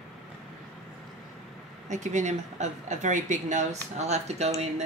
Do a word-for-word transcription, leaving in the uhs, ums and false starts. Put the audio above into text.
I've given him a, a very big nose. I'll have to go in.